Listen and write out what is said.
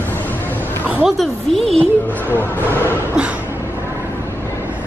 Hold the V. Yeah, let's go.